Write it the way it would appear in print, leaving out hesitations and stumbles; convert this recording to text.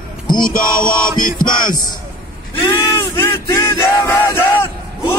Bu dava bitmez. Biz bitti demeden.